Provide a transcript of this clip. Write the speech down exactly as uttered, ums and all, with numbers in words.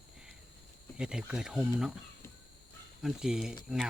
เฮ็ดให้เกิดห่มเนาะ มันสิเงา